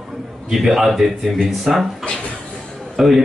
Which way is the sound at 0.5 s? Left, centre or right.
Centre.